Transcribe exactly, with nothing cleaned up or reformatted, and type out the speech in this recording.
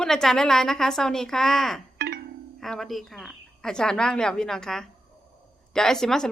คุณอาจารย์หลายๆนะคะเช้านี้ค่ะ ค่ะสวัสดีค่ะ อาจารย์ว่างแล้วพี่น้องคะ เดี๋ยวไอซิมาส